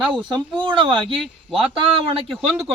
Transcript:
ನಾವು ಸಂಪೂರ್ಣವಾಗಿ ವಾತಾವರಣಕ್ಕೆ ಹೊಂದಿಕೊಂಡು.